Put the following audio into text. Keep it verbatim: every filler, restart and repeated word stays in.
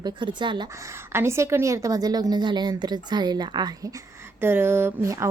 रुपये खर्च आला आणि सेकंड इयर तर माझं लग्न झाल्यानंतरच झालेलं आहे. तर मी.